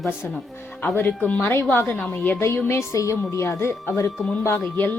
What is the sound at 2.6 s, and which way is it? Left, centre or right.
Speech, left.